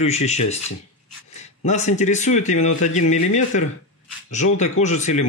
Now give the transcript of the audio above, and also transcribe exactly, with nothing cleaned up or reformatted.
Части. Нас интересует именно вот один миллиметр желтой кожицы лимона.